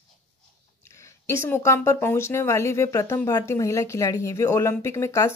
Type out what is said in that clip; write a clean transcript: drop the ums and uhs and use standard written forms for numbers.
इस मुकाम पर पहुंचने वाली वे प्रथम भारतीय महिला खिलाड़ी हैं। वे ओलंपिक में कांस्य।